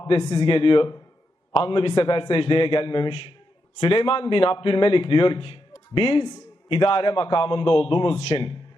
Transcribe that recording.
Abdestsiz geliyor. Anlı bir sefer secdeye gelmemiş. Süleyman bin Abdülmelik diyor ki biz idare makamında olduğumuz için